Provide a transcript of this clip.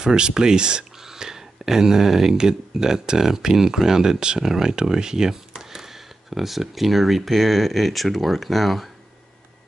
First place and get that pin grounded right over here. So that's a cleaner repair. It should work now.